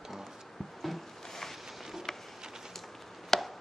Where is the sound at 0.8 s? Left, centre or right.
Centre.